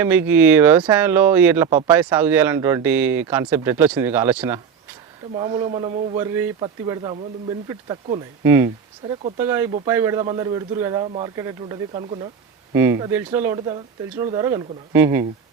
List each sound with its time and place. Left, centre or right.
0.0 s speech: centre